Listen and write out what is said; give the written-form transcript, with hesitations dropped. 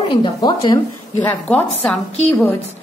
In the bottom, you have got some keywords.